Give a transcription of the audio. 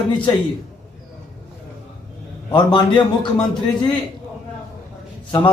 करनी चाहिए। और माननीय मुख्यमंत्री जी।